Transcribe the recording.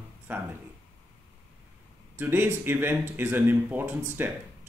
family. Today's event is an important step